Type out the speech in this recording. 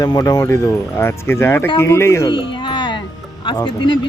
মোটামুটি দেবো আজকে জায়গাটা কিনলেই হলো। হ্যাঁ, আজকের দিনে।